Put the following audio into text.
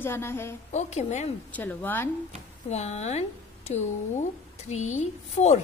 जाना है। Okay ma'am. चलो 1 1 2 3 4।